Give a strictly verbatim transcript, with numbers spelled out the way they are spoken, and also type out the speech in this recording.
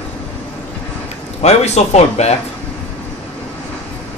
Why are we so far back?